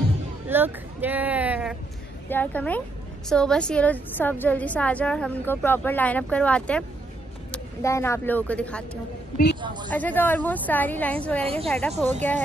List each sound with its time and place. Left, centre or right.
0.5 s a woman's voice: centre
9.8 s a woman's voice: centre